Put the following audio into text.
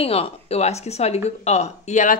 Ó, eu acho que só liga, ó. E ela